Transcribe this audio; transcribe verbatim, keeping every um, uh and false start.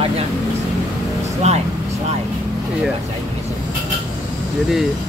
Banyak slide, slide. Iya. Bahasa Inggris. Jadi.